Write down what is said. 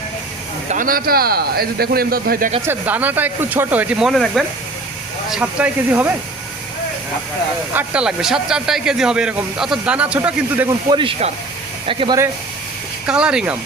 দানাটা এই যে দেখুন এমদাদ ভাই দেখাচ্ছে, দানাটা একটু ছোট, এটি মনে রাখবেন। 7টায় কেজি হবে, 8টা লাগবে, 7টা 8টায় কেজি হবে এরকম। অর্থাৎ দানা ছোট কিন্তু দেখুন পরিষ্কার, একেবারে কালারিং আম।